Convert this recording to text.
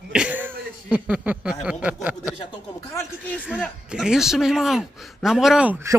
A rebomba do corpo dele já tão como? Caralho, que que é isso, mané? Que é isso, meu irmão? Na moral,